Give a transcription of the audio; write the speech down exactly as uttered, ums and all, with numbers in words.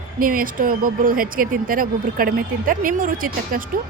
ನೀವು ಎಷ್ಟು ಒಬ್ಬೊಬ್ಬರು ಹೆಚ್ಚಿಗೆ ತಿಂತಾರೆ, ಒಬ್ಬೊಬ್ಬರು ಕಡಿಮೆ ತಿಂತಾರೆ, ನಿಮ್ಮ ರುಚಿ ತಕ್ಕಷ್ಟು.